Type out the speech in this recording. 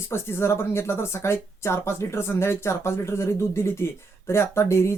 30-35 हजारापर्यंत घेतला तर सकाळी 4-5 लिटर, संध्याकाळी 4-5 लिटर जरी दूध दिली ती तरी आता डेअरी.